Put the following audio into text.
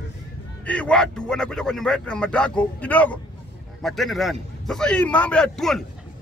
Hii watu wanakuja kwa nyumba yetu na matako kidogo makeni rani. Sasa hii mambo ya tuoli.